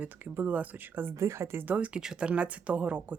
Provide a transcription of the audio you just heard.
Будь ласочка, здихайтесь довідки 14-го року.